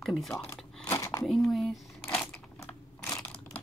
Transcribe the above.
Could be soft. But anyways.